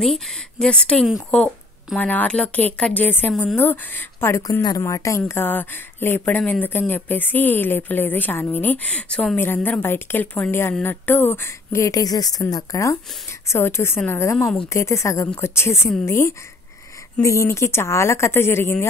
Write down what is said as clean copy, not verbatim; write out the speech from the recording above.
Just ఇంకో 1 అవర్లో cake cut చేసే ముందు పడుకుందనమాట. ఇంకా లేపడం ఎందుకని చెప్పేసి లేపలేదు శాన్విని. సో మీరందరం బయటికి వెళ్ళిపోండి అన్నట్టు గేట్ వేసేస్తుంది అక్కడ. సో చూస్తున్నారు కదా, మా ముగ్గు అయితే సగంకి వచ్చేసింది. దీనికి చాలా కథ జరిగింది.